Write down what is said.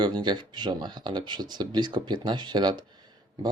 Wojownikach w piżamach, ale przez blisko 15 lat.